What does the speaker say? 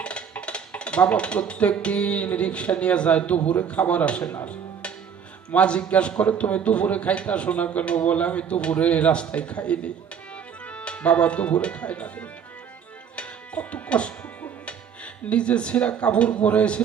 বাবা প্রত্যেক দিন রিক্সা নিয়ে যায়, দুপুরে খাবার আসে না। মা জিজ্ঞাসা করে, তুমি দুপুরে খাইতে আসো না কেন? বলে, আমি দুপুরে রাস্তায় খাইনি। বাবা দুপুরে খায় না রে। কত কষ্ট করে নিজে ছেঁড়া কাপড় পরে।